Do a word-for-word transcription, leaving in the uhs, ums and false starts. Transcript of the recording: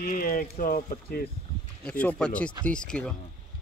ये एक सौ पच्चीस। एक सौ पच्चीस तीस किलो।